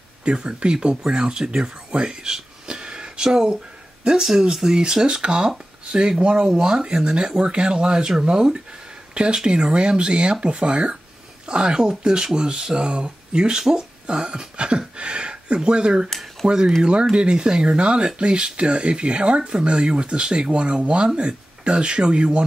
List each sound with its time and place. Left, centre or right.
0.2 s speech: right
4.2 s speech: centre; by 6.3 s right
6.3 s speech: right